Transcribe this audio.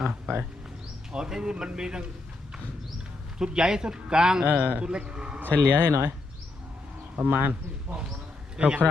อ่ะไป อ๋อที่นี่มันมีทั้ง ชุดใหญ่ชุดกลางชุดเล็ก เฉลี่ยให้หน่อย ประมาณ ค